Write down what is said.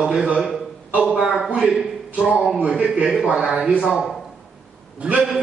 Thế giới. Ông ta quy định cho người thiết kế cái tòa nhà này như sau: nhân.